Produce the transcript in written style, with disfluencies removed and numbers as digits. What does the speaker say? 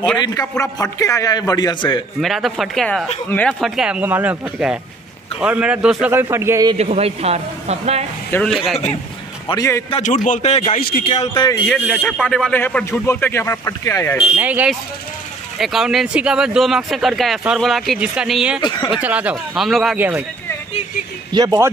और इनका पूरा फटके आया है बढ़िया से। मेरा तो फटका है, मेरा फटका है, हमको मालूम है फटका है। और मेरा दोस्त लोग का भी फट गया। ये देखो भाई थार, सपना है जरूर लेगा एक दिन। और ये इतना झूठ बोलते हैं गाइस कि क्या बोलते हैं, ये लेटर पाने वाले हैं पर झूठ बोलते हैं कि हमारा फटके आया है। नहीं गाइस, अकाउंटेंसी का बस 2 मार्क्स से करके आया। सर बोला कि जिसका नहीं है वो चला जाओ, हम लोग आ गया भाई। ये बहुत।